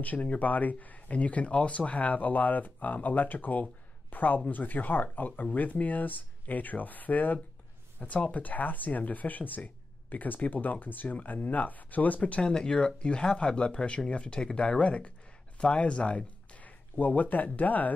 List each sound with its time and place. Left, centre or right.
0.0 s speech: left